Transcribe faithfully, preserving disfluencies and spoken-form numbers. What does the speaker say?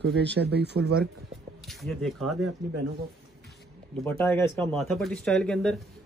क्योंकि शाहिद भाई, full work. ये दिखा दें अपनी बहनों को। दुपट्टा आएगा इसका माथा पट्टी स्टाइल के अंदर।